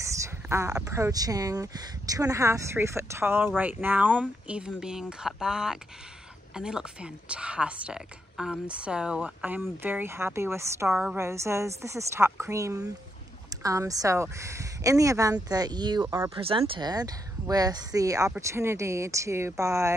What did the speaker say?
Approaching 2.5, 3 foot tall right now, even being cut back, and they look fantastic. So I'm very happy with Star Roses. This is Top Cream. So in the event that you are presented with the opportunity to buy